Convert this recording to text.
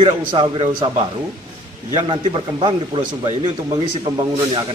Wirausaha-wirausaha baru yang nanti berkembang di Pulau Sumba ini untuk mengisi pembangunan yang akan.